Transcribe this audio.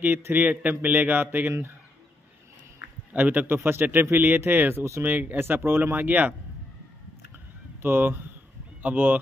कि 3 अटेम्प्ट मिलेगा, लेकिन अभी तक तो फर्स्ट अटेम्प्ट ही लिए थे, उसमें ऐसा प्रॉब्लम आ गया। तो अब।